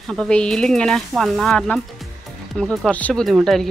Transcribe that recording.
അപ്പോൾ വെയിലിങ്ങനെ വന്ന കാരണം നമുക്ക് കുറച്ച് ബുദ്ധിമുട്ടായിരിക്കും.